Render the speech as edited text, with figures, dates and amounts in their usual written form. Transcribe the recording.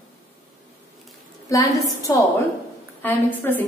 Plant is tall. I am expressing.